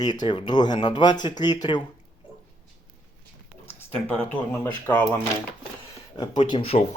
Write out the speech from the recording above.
Літрів, друге на 20 літрів з температурними шкалами. Потім що?